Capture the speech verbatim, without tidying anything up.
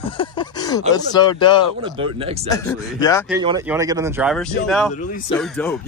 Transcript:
That's so dope. I want a boat next, actually. Yeah? Here, you wanna, you wanna get in the driver's seat now? Literally so dope.